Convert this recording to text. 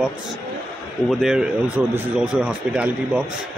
Box over there also. This is also a hospitality box.